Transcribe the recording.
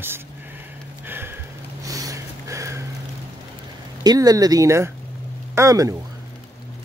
Illa alladhina amanu.